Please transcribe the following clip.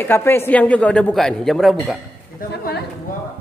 Kafe siang juga udah buka nih. Jam berapa buka? Kita buka.